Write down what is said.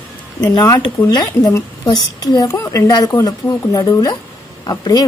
இந்த நாட்டுக்குள்ளே இந்த ஃபர்ஸ்ட்டுக்கும் ரெண்டாவதுக்கும் உள்ள பூவுக்கு நடுவில் அப்படியே.